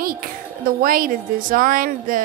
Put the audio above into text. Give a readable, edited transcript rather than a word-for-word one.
The way the design, the